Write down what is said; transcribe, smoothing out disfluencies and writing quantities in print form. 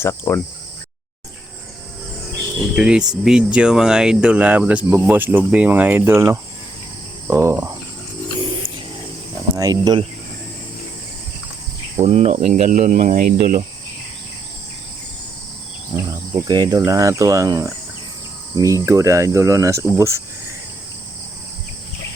Sakon. For today's video, mga idol, ha, tas bobos lubi, mga idol, no. Oh. Mga idol. Puno kay galon, mga idol, oh. Ah, kay idol na to ang migo da idol, oh, nas ubos.